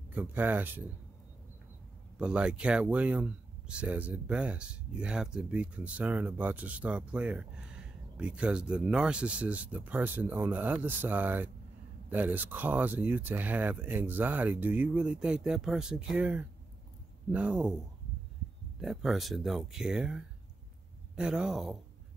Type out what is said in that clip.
Compassion. But like Katt Williams says it best, you have to be concerned about your star player, because the narcissist, the person on the other side that is causing you to have anxiety, do you really think that person care? No, that person don't care at all.